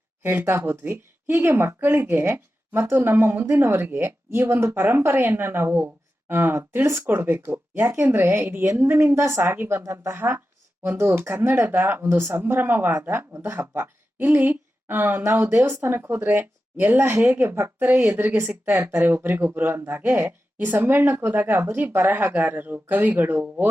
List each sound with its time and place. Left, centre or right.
0.2 s a woman's voice: right
15.3 s speech: right